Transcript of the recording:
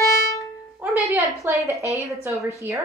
Or maybe I'd play the A that's over here.